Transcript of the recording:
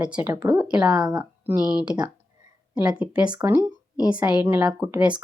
వచ్చేటప్పుడు ఇలాగా నీట్గా ఇలా తిప్పేసుకొని ఈ సైడ్ని ఇలా కుట్టు వేసుకో.